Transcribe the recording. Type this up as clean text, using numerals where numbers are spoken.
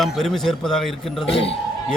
பெருமை சேர்ப்பதாக இருக்கின்றது.